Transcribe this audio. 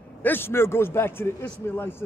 Ishmael goes back to the Ishmaelites.